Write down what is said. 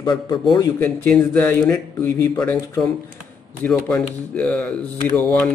per pore. You can change the unit to EV per angstrom, 0.01.